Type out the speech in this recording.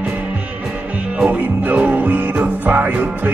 Oh, we know we the fireplace.